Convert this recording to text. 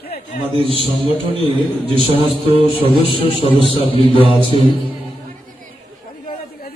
আমাদের সংগঠনের যে সমস্ত সদস্য সদস্যবৃন্দ আছেন।